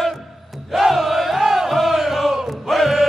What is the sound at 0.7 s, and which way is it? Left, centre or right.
Battle cry, centre.